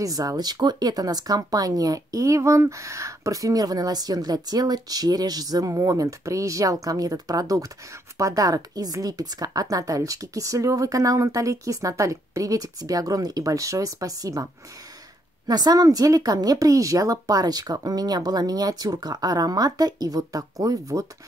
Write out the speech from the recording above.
Вязалочку. Это у нас компания Avon. Парфюмированный лосьон для тела Cherish the Moment. Приезжал ко мне этот продукт в подарок из Липецка от Натальечки Киселевой, канал Натальи Кис. Наталья, приветик тебе огромный и большое спасибо. На самом деле ко мне приезжала парочка. У меня была миниатюрка аромата и вот такой вот